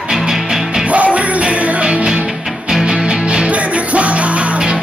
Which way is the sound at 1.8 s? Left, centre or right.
Right.